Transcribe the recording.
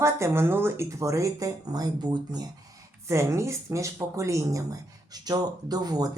Минуле і творити майбутнє. Це міст між поколіннями, що доводить.